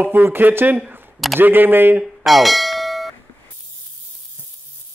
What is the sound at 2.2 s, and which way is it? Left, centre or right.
Bell, centre.